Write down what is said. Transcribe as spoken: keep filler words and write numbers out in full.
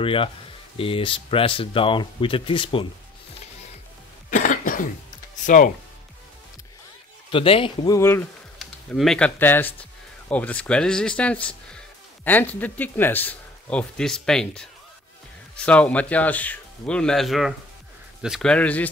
Area is pressed down with a teaspoon. So today we will make a test of the square resistance and the thickness of this paint. So Matjaž will measure the square resistance.